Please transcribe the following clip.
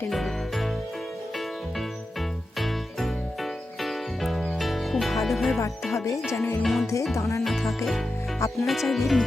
নেব। খুব ভালোভাবে বাটতে হবে যেন এর মধ্যে দানা না থাকে। আপনারা চাইলে।